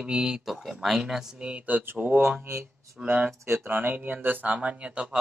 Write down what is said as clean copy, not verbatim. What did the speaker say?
તો કે માઇનસની. તો જુઓ અહીં સ્ટુડન્ટ્સ કે ત્રણેયની અંદર સામાન્ય તફાવત.